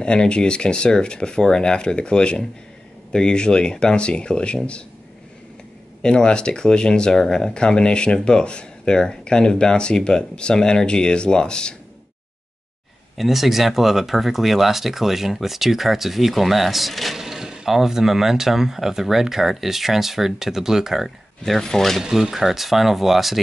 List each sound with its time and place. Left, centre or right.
0.0 s speech: centre
6.0 s speech: centre
13.2 s speech: centre
21.5 s speech: centre
22.0 s speech: centre